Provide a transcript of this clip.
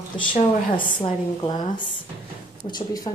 The shower has sliding glass, which will be fun.